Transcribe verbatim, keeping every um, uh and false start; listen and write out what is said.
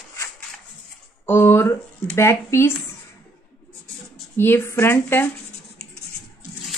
और back piece, ये front है।